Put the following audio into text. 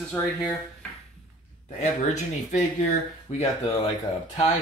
Right here, the Aborigine figure. We got the like a Thai